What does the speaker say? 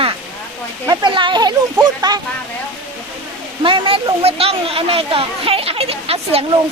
ไม่เป็นไรให้ลุงพูดไป ไม่ลุงไม่ต้องอะไรก็ให้เอาเสียงลุง.